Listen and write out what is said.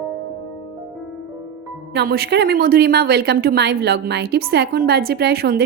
নমস্কার, আমি Madhurima, welcome to my vlog my tips. তো এখন বাজে প্রায় সন্ধ্যে।